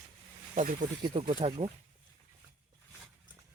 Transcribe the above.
তাদের প্রতি কৃতজ্ঞ থাকবো।